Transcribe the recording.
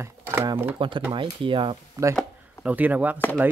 Và một cái con thân máy thì đây, đầu tiên là các bác sẽ lấy.